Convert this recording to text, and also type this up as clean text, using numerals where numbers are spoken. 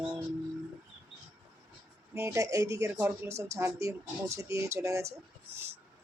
মেয়েটা এই দিকের ঘরগুলো সব ঝাড় দিয়ে মুছে দিয়ে চলে গেছে।